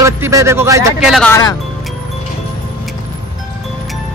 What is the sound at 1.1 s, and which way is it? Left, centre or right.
Speech, centre.